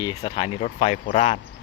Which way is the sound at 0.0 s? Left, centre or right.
Centre.